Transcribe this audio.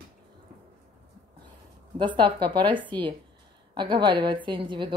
Доставка по России оговаривается индивидуально.